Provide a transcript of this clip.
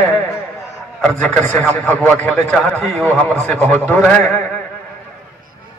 और जेकर से हम फगुआ खेले चाहती वो हमर से बहुत दूर है।